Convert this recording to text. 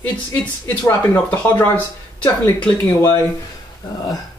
It's wrapping up. The hard drive's definitely clicking away.